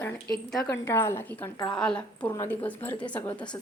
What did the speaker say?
कारण एकदा कंटाळा आला की कंटाळा आला, पूर्ण दिवसभर ते सगळं तसंच.